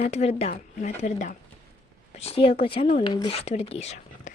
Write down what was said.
Вона тверда, вона тверда. Почти як оця, але вона більш твердіша.